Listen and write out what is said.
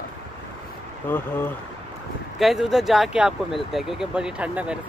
ओहो गाइस उधर जाके आपको मिलता है क्योंकि बड़ी ठंड है मेरे।